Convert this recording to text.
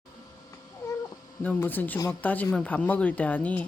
넌 무슨 주먹 다짐을 밥 먹을 때 하니?